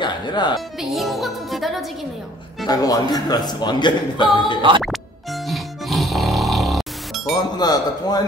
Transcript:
아니라. 근데 2부가 좀 기다려지긴 해요. 아, 이거 완결 완결입니다 이게. 서한 누나 아까 통화했.